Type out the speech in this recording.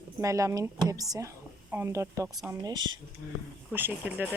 Melamin tepsi 14,95. Bu şekilde de.